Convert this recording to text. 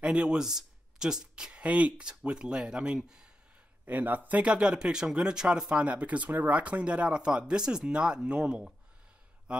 And it was just caked with lead. I mean, and I think I've got a picture. I'm going to try to find that because whenever I cleaned that out, I thought this is not normal.